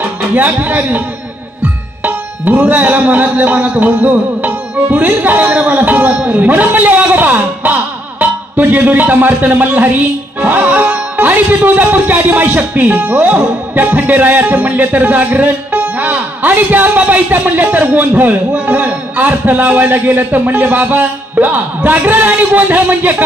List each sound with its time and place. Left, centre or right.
0.0 s speech: centre
1.6 s tabla: centre